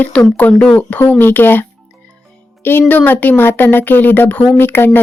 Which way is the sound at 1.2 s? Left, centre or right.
Left.